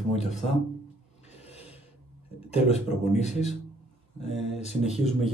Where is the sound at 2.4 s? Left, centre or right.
Centre.